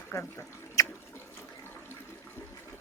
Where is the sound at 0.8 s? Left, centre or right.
Left.